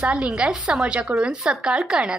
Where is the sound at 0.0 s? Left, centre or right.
Centre.